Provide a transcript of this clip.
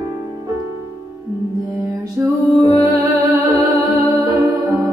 There's a world.